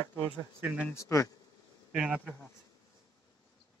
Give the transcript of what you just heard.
То уже сильно не стоит перенапрягаться.